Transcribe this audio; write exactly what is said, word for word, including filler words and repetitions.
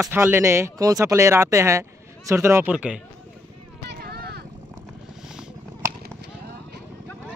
स्थान लेने कौन सा प्लेयर आते हैं सुरतनवापुर के।